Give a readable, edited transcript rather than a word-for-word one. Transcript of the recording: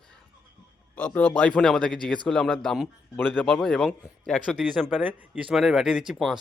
আপনারা বাই ফোনে আমাদেরকে জিজ্ঞেস করলে আমরা দাম বলে দিতে পারবো। এবং 130 অ্যাম্পিয়ারে ইস্টম্যানের ব্যাটারি দিচ্ছি 5।